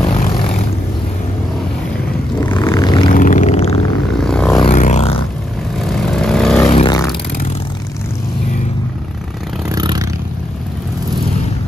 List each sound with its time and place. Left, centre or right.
2.4 s vehicle: centre
3.1 s vehicle: left
4.2 s vehicle: centre
4.6 s a sound: left
5.9 s vehicle: centre
6.7 s vehicle: centre
9.7 s vehicle: centre